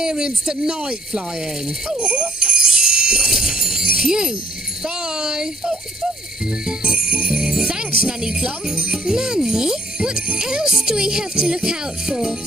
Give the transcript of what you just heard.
Experienced at night flying. Phew. Bye. Thanks, Nanny Plum. Nanny, what else do we have to look out for?